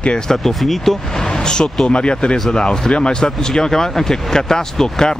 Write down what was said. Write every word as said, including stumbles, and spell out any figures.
Che è stato finito sotto Maria Teresa d'Austria, ma è stato, si chiama anche Catasto Carlo.